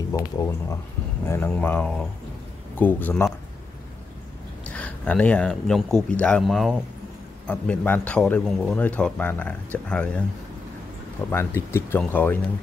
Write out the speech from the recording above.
បងប្អូនទាំងអស់ថ្ងៃហ្នឹងមកគូសំណក់អានេះខ្ញុំគូពីដើមមកអត់មានបានថតទេបងប្អូនអើយថតបានអាចិត្តហើយហ្នឹងថតបានតិចតិចចុងក្រោយហ្នឹង។